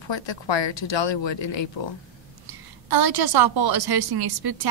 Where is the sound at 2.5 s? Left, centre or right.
Right.